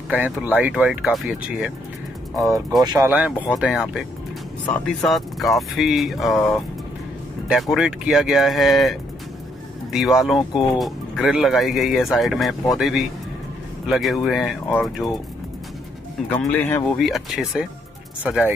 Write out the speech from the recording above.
कहें तो light white काफ़ी अच्छी है और गौशालाएं बहुत हैं यहाँ पे। साथ ही साथ काफ़ी डेकोरेट किया गया है, दीवालों को ग्रिल लगाई गई है, साइड में पौधे भी लगे हुए हैं और जो गमले हैं वो भी अच्छे से सजाए।